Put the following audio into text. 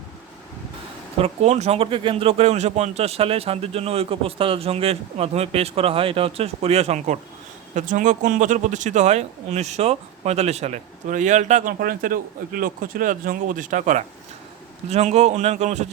তারপর কোন সংকটকে কেন্দ্র করে 1950 সালে শান্তির জন্য ঐক্য প্রস্তাব জাতিসংঘের মাধ্যমে পেশ করা হয়? এটা হচ্ছে কোরিয়া সংকট। জাতিসংঘ কোন বছর প্রতিষ্ঠিত হয়? 1945 সালে। তারপরে ইয়াল্টা কনফারেন্সের একটি লক্ষ্য ছিল জাতিসংঘ প্রতিষ্ঠা করা। জাতিসংঘ উন্নয়ন কর্মসূচি।